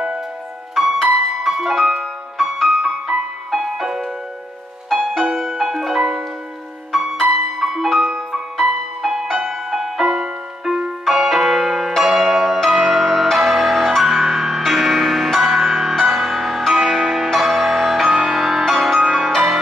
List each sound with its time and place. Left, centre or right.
1.0 s music: centre
12.0 s change ringing: centre
12.6 s music: centre
18.0 s music: centre